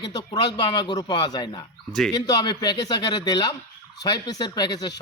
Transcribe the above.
কিন্তু ক্রস ব্রাহমা গরু পাওয়া যায় না। কিন্তু আমি প্যাকেজ আকারে দিলাম, 6 পিসের প্যাকেজে।